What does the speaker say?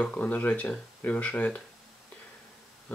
Легкого нажатия превышает.